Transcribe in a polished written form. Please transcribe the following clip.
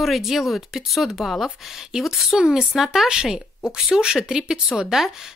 Делают 500 баллов. И вот в сумме с Наташей у Ксюши 3500, да?